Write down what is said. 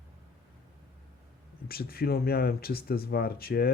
I przed chwilą miałem czyste zwarcie.